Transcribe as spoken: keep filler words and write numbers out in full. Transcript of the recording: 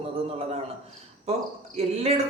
എന്നുള്ളതാണ്. അപ്പോൾ എല്ലായിടത്തും.